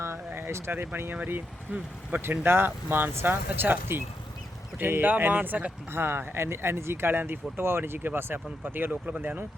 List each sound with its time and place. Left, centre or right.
0.3 s a sound: right
1.1 s speech: right
2.3 s speech: right